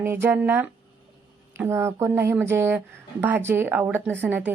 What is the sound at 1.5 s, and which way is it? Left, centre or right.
A woman's voice, right.